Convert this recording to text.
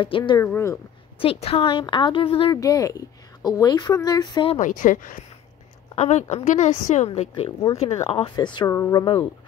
Like in their room, take time out of their day, away from their family to, I'm gonna assume like they work in an office or remote.